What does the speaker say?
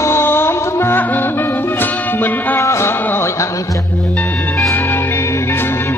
មថ្នាក់មិនអើយអង្ចិត្ត។